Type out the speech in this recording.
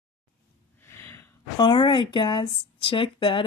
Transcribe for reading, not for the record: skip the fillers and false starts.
Alright guys, check that